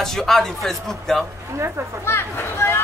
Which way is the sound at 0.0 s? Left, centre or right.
Centre.